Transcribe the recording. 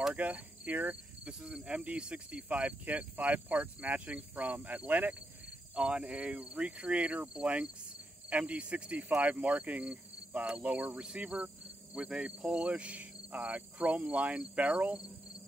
Arga here. This is an MD65 kit, 5 parts matching from Atlantic on a Recreator Blanks MD65 marking lower receiver with a Polish chrome lined barrel.